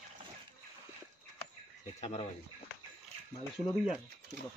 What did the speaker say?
Se chamara oi. Male sulo di yar.